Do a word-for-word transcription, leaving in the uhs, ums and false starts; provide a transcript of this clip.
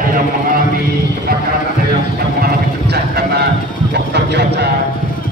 Yang mengalami kebakaran, ada yang sempat mengalami pecah karena faktor cuaca.